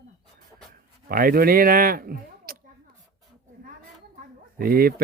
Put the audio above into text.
ไปตัวนี้นะ 4